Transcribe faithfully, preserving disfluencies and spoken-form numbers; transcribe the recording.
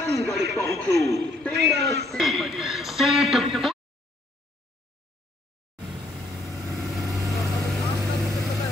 गढ़ पहुंचो तेरह सेठ।